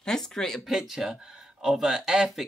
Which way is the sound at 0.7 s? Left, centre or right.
Centre.